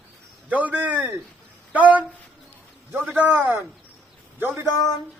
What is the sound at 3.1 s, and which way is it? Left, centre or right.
Speech, right.